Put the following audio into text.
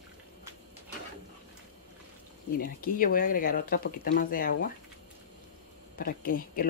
Miren, aquí yo voy a agregar otra poquita más de agua para que